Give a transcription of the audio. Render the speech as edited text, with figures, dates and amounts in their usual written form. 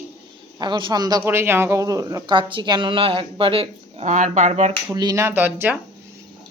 এখন সন্ধ্যা করেই জামা কাপড় কাচ্ছি, কেননা একবারে আর বারবার খুলি না দরজা।